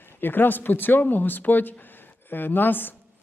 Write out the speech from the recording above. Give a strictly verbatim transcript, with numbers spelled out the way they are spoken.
Якраз по цьому Господь нас